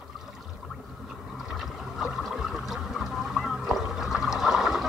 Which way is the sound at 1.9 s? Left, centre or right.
Centre.